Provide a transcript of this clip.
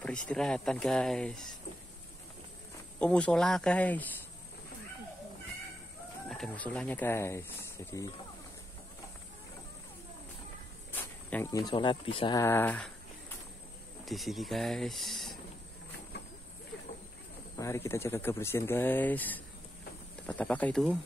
Peristirahatan guys. Oh, musola guys. Ada musolanya guys. Jadi yang ingin sholat bisa di sini guys. Mari kita jaga kebersihan guys. Tempat apakah itu?